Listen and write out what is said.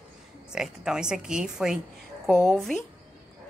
Certo? Então, esse aqui foi couve.